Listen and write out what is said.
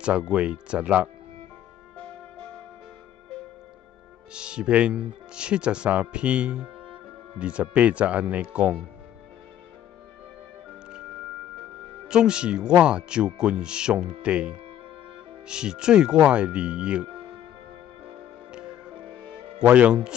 10月16，诗篇73篇28节按呢讲：总是我就近上帝，是做我的利益。我用。